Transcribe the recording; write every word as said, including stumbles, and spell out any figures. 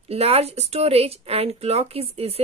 Large storage and clock is.